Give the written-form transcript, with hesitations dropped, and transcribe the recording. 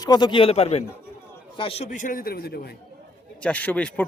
কত কি হলে পারবেন? 420 হলে দিতে পারবে দুটো ভাই। 420।